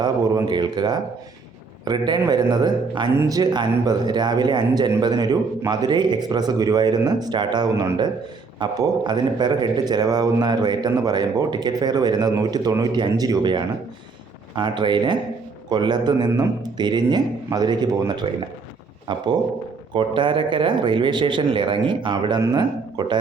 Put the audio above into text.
ശ്രദ്ധാപൂർവം കേൾക്കുക. റിട്ടേൺ വരുന്നത് 5:50, രാവിലെ 5:50-നൊരു മധുരൈ എക്സ്പ്രസ് ഗുരുവായൂരിൽ നിന്ന് സ്റ്റാർട്ടാവുന്നുണ്ട്. അപ്പോൾ അതിന് പെർ ഹെഡ് ചിലവാകുന്ന റേറ്റ് എന്ന് പറയുമ്പോൾ ടിക്കറ്റ് ഫെയർ വരുന്നത് 195 രൂപയാണ്. ആ ട്രെയിന് കൊല്ലത്ത് നിന്നും തിരിഞ്ഞ് മധുരയ്ക്ക് പോകുന്ന ട്രെയിന്. അപ്പോൾ കൊട്ടാരക്കര റെയിൽവേ സ്റ്റേഷനിൽ ഇറങ്ങി അവിടെ നിന്ന്.